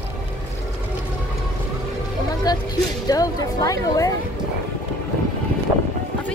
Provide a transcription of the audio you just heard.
Oh my god, cute doves, they're flying away. I think.